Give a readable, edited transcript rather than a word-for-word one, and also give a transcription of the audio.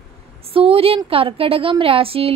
സൂര്യൻ കർക്കടകം രാശിയിൽ.